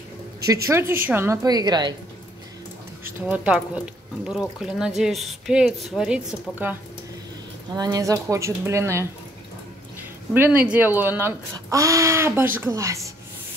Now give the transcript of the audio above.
Чуть-чуть еще, но поиграй. Так что вот так вот брокколи. Надеюсь, успеет свариться, пока она не захочет блины. Блины делаю на... А, обожглась.